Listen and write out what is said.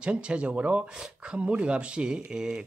전체적으로 큰 무리가 없이.